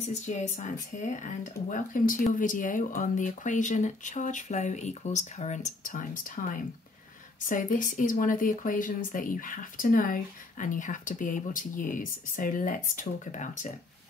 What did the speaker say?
This is Geoscience here, and welcome to your video on the equation charge flow equals current times time. So this is one of the equations that you have to know and you have to be able to use. So let's talk about it.